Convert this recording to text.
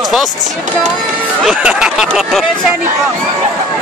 Vast. Wij zijn niet vast.